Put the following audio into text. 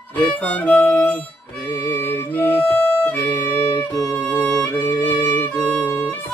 ره فا می، ره می، ره دو، ره دو.